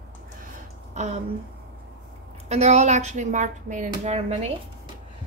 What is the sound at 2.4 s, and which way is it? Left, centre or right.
A woman's voice, right.